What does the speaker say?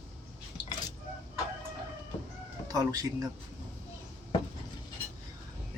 ทอดลูกชิ้นครับ